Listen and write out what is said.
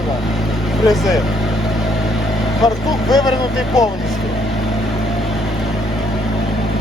Фрези. Фартух вивернутий повністю.